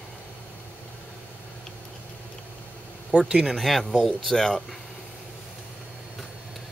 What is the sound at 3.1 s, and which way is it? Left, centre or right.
Speech, right.